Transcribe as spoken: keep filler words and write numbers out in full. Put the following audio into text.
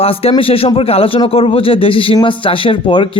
আজকে আমি সেই সম্পর্কে আলোচনা করব যে দেশি শিং মাছ চাষের পর।